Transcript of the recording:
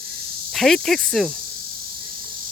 바이텍스.